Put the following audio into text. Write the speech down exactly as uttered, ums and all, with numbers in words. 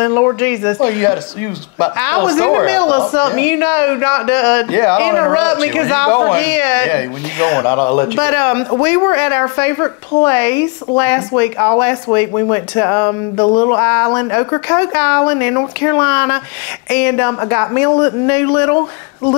Lord Jesus. Well, you had a, you was about to tell a I was in the middle of story, I thought. Yeah. something, you know, not to uh, Yeah, I don't interrupt you. interrupt me because When you I going, forget. Yeah, when you going, I don't let you. But um, we were at our favorite place last week. All last week, we went to um, the little island, Ocracoke Island in North Carolina, and um, I got me a little, new little.